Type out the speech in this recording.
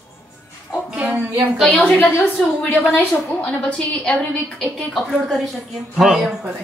Okay. એમ. તો અહીંયા હું જેટલા દિવસ છું હું વિડીયો બનાવી શકું અને પછી એવરી વીક એક એક અપલોડ કરી શકીએ. હા. એમ કરાય.